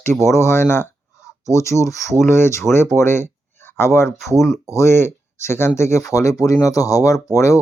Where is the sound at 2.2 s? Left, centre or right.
Left.